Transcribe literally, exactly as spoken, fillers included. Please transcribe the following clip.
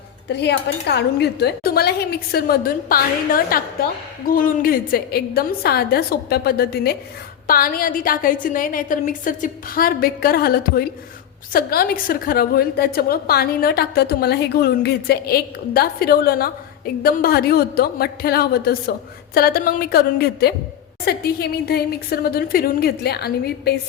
तर हे आपण काढून घेतोय. तुम्हाला हे मिक्सरमधून पाणी न टाकता घोळून घ्यायचं आहे एकदम साध्या सोप्या पद्धतीने. पाणी आधी टाकायची नाही, नाहीतर मिक्सरची फार बेकार हालत होईल, सगळा मिक्सर खराब होईल. त्याच्यामुळं पाणी न टाकता तुम्हाला हे घोळून घ्यायचं आहे. एकदा फिरवलं ना एकदम भारी होतं, मठ्ठ्याला हवं तसं. चला तर मग मी करून घेते. त्यासाठी हे मी दही मिक्सरमधून फिरवून घेतले आणि मी पेस्ट.